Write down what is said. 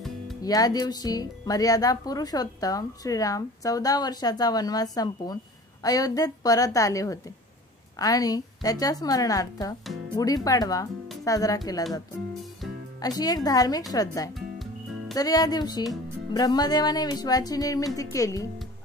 या दिवशी मर्यादा पुरुषोत्तम श्रीराम 14 वर्षाचा वनवास संपवून अयोध्येत परत आले होते आणि त्याच्या स्मरणार्थ गुढीपाडवा साजरा केला जातो, अशी एक धार्मिक श्रद्धा आहे. तर या दिवशी ब्रह्मदेवाने विश्वाची निर्मिती केली.